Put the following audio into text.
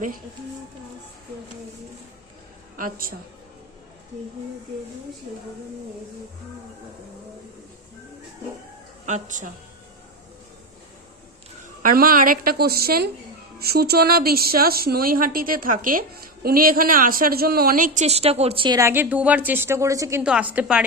এখানে তো আসতে হবে। আচ্ছা। যেগুলো দেবো সেগুলো নিয়ে যেতে হবে। আচ্ছা, আর মা আর একটা কোশ্চেন, সূচনা বিশ্বাস নৈহাটিতে থাকে, উনি এখানে আসার জন্য অনেক চেষ্টা করছে, এর আগে দুবার চেষ্টা করেছে কিন্তু আসতে পারে।